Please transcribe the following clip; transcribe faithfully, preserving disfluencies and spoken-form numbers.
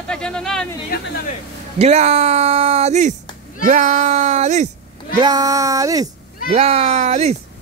Está haciendo nada, mire, ya me la ve. Gladys, Gladys, Gladys, Gladys.